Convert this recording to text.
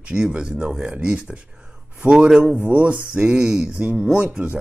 E não realistas foram vocês, em muitos.